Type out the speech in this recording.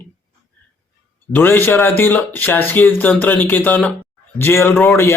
धुळे शहरातील शासकीय तंत्रनिकेतन, जेल रोड.